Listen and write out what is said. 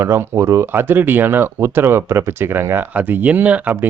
ஒரு அதிரடியான உத்தரவை பிறப்பிச்சுக்கிறாங்க. அது என்ன அப்படி.